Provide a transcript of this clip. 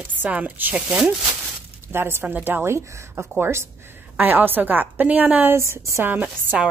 Some chicken. That is from the deli, of course. I also got bananas, some sour.